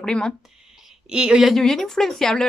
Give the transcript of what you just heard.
Primo. Y oye, yo bien influenciable.